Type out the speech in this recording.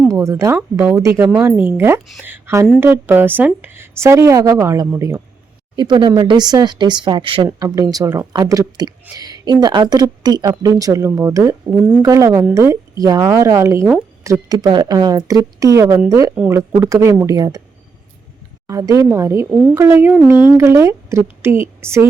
போது தான் பௌதிகமாக நீங்கள் 100% சரியாக வாழ முடியும். இப்போ நம்ம டிஸாட்டிஸ்ஃபேக்ஷன் அப்படின்னு சொல்கிறோம், அதிருப்தி. இந்த அதிருப்தி அப்படின்னு சொல்லும்போது உங்களை வந்து யாராலையும் திருப்தியை வந்து உங்களுக்கு கொடுக்கவே முடியாது. அதே மாதிரி உங்களையும் நீங்களே திருப்தி.